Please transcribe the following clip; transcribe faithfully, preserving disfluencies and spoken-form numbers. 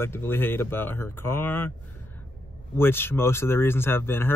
Collectively hate about her car, which most of the reasons have been her.